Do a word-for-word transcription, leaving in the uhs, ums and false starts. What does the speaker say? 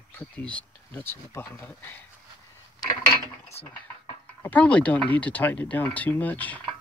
Put these nuts on the bottom of it. So I probably don't need to tighten it down too much.